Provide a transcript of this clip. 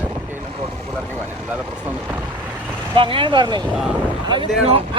റോട്ടിൽ കൂടെ ഇറങ്ങി പോകാൻ, അല്ലാതെ പ്രശ്നമൊന്നുമില്ല. അപ്പൊ അങ്ങനെയാണ് പറഞ്ഞത്. എന്തിനാണോ?